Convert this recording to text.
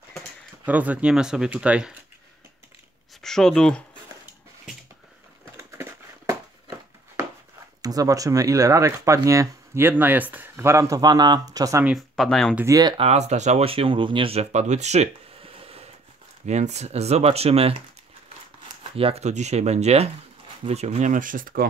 Rozetniemy sobie tutaj z przodu. Zobaczymy, ile rarek wpadnie. Jedna jest gwarantowana, czasami wpadają dwie, a zdarzało się również, że wpadły trzy. Więc zobaczymy, jak to dzisiaj będzie. Wyciągniemy wszystko.